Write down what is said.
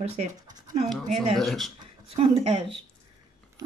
Aparecer. Não, é Não, são 10. 10. São 10.